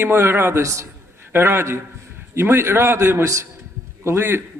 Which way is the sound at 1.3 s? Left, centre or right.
Right.